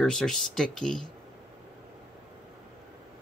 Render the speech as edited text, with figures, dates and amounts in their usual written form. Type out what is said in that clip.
Are sticky.